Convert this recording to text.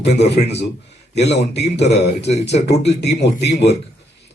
Upendra friends ಎಲ್ಲ ಒಂದು team ತರ. It's a total team work.